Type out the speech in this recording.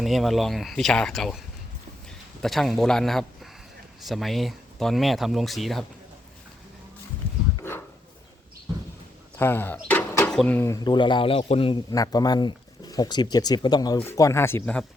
นี้มาลองวิชาเก่า ตาช่างโบราณนะครับ สมัยตอนแม่ทำโรงสีนะครับ ถ้า คนดูราวๆแล้วคนหนักประมาณ 60-70 ก็ต้องเอาก้อน 50 นะครับ